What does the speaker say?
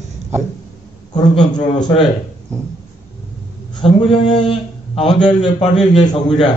গণতন্ত্র অনুসারে সংবিধানে আমাদের যে পার্টির যে সংবিধান।